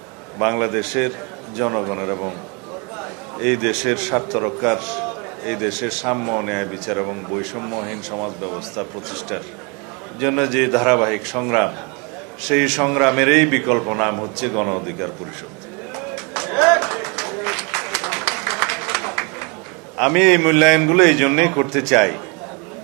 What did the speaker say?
বাংলাদেশের জনগণের এবং এই দেশের স্বার্থ রক্ষার, এই দেশের সাম্য, ন্যায় বিচার এবং বৈষম্যহীন সমাজ ব্যবস্থা প্রতিষ্ঠার জন্য যে ধারাবাহিক সংগ্রাম, সেই সংগ্রামেরই বিকল্প নাম হচ্ছে গণ অধিকার পরিষদ। আমি এই মূল্যায়নগুলো এই জন্যই করতে চাই।